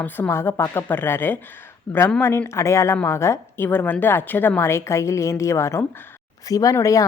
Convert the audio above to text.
அம்சமாக பார்க்கப்படுறாரு. பிரம்மனின் அடையாளமாக இவர் அட்சத மாலை கையில் ஏந்தியவாறும் சிவனுடைய